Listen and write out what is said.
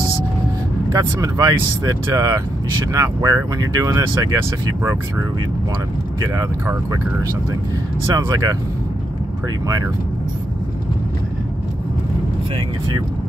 Got some advice that you should not wear it when you're doing this. I guess if you broke through, you'd want to get out of the car quicker or something. Sounds like a pretty minor thing. If you